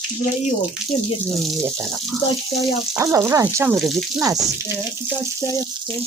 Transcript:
Bura iyi oldu değil mi? Yeter. Yeter ama. Bir de aşağı yap. Ama buranın çamuru bitmez. Bir de aşağı yaptım.